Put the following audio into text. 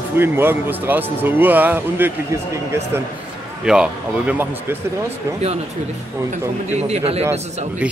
Frühen Morgen, wo es draußen so unwirklich ist gegen gestern. Ja, aber wir machen das Beste draus, gell? Ja, natürlich. Und dann kommen die in die Halle, das ist auch